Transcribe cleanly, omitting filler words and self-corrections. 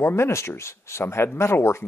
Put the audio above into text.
Were ministers, some had metalworking.